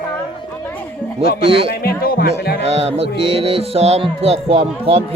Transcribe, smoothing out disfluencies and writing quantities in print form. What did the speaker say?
เมื่อกี้ มหาลัยแม่โจ้ผ่านไปแล้วนะ เมื่อกี้นี้ซ้อมเพื่อความพร้อมเพ